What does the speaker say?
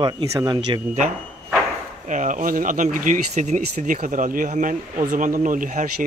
Var insanların cebinde. O nedenle adam gidiyor, istediğini istediği kadar alıyor. Hemen o zaman da ne oluyor? Her şey.